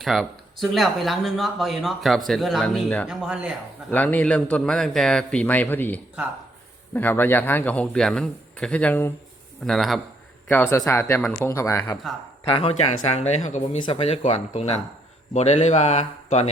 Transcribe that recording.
ครับ ซึ่งแล้วไปหลังนึงเนาะบ่เอเนาะ ครับเสร็จ เหลือหลังนี้ หลังนึงแล้ว ยังบ่ทันแล้วนะครับ หลังนี้เริ่มต้นมาตั้งแต่ปีใหม่พอดี ครับ นะครับระยะทางกับ6 เดือนมันก็คือยังนั่นแหละครับก้าวซาๆแต่มันคงครับอาครับ ครับ ถ้าเฮาจ้างสร้างได้เฮาก็บ่มีทรัพยากรตรงนั้นบอกได้เลยว่าตอน